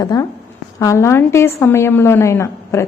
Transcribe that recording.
కదా. అలాంటి సమయంలోనైనా.